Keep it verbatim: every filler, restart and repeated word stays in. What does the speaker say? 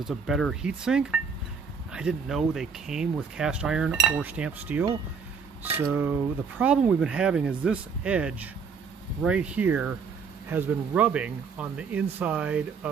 It's a better heatsink. I didn't know they came with cast iron or stamped steel. So the problem we've been having is this edge right here has been rubbing on the inside of